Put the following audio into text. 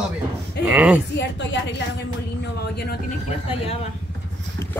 Es cierto, ya arreglaron el molino, va. Oye, no tienes que ir hasta allá, va.